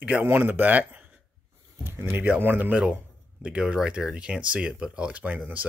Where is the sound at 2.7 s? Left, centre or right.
Right.